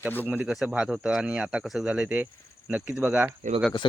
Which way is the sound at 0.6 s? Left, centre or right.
Centre.